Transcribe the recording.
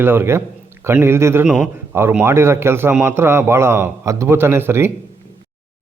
ಅವ್ರಿಗೆ ಕಣ್ಣು ಇಲ್ದಿದ್ರೂ ಅವ್ರು ಮಾಡಿರೋ ಕೆಲಸ ಮಾತ್ರ ಭಾಳ ಅದ್ಭುತನೇ ಸರಿ.